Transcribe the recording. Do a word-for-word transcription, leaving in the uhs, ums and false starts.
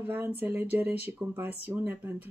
Avea înțelegere și compasiune pentru